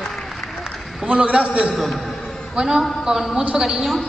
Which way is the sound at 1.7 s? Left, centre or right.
Centre.